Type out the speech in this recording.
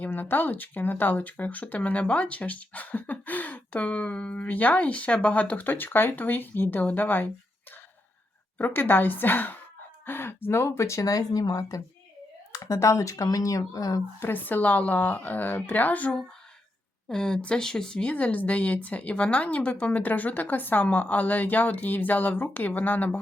В Наталочки. Наталочка, якщо ти мене бачиш, то я і ще багато хто чекають твоїх відео. Давай, прокидайся. Знову починай знімати. Наталочка мені присилала пряжу. Це щось візель, здається, і вона ніби по метражу така сама, але я от її взяла в руки, і вона набагато.